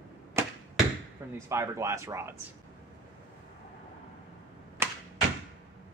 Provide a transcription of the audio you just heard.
from these fiberglass rods.